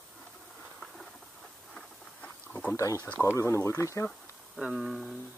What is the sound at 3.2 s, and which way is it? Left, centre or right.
Speech, left.